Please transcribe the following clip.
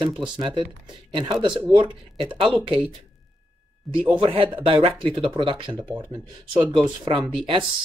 Simplest method. And how does it work? It allocates the overhead directly to the production department. So it goes from the S.